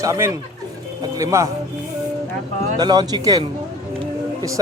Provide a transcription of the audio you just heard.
Sa amin, naglima. Tapos? Dalawang chicken. Isa.